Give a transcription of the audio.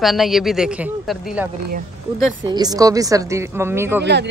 पहनना, ये भी देखें सर्दी लग रही है उधर से, इसको भी सर्दी, मम्मी को भी।